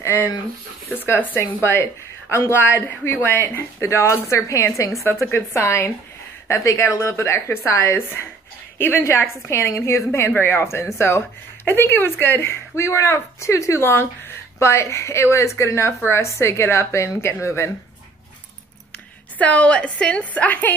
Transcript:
And disgusting, but I'm glad we went. The dogs are panting, so that's a good sign that they got a little bit of exercise. Even Jax is panting, and he doesn't pant very often, so I think it was good. We weren't out too long, but it was good enough for us to get up and get moving. So since I